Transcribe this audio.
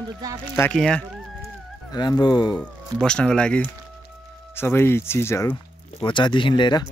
ताकि यहाँ राम्रो बस्नको लागि सबै चिजहरू घोचादेखि लिएर।